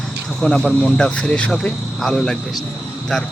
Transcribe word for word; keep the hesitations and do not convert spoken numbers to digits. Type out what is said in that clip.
তখন আবার মনটা ফ্রেশ হবে, ভালো লাগবে। তার।